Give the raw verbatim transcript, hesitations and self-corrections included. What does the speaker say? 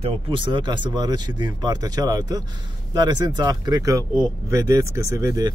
Opusă, ca să vă arăt și din partea cealaltă, dar esența cred că o vedeți, că se vede.